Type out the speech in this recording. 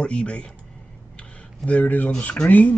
eBay. There it is on the screen.